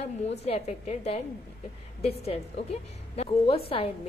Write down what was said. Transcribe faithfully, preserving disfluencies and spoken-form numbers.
Mostly affected than distal. Okay, now Gower sign.